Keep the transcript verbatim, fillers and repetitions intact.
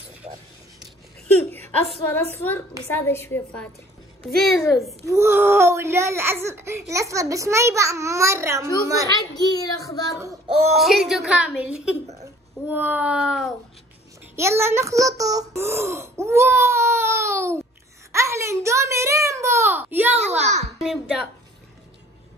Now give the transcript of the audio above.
أصفر أصفر، بس هذا شوية فاتح زي الرز. Wow، اللون الأزرق الأصفر بس ما يبقى مرة. شوفوا مرة. حقي الأخضر شلته كامل. Wow. يلا نخلطه. Wow، أحلى اندومي rainbow. يلا، يلا. نبدأ.